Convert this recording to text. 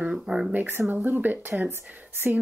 Or makes him a little bit tense.